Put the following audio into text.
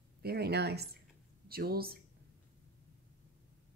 Very nice. Jewels.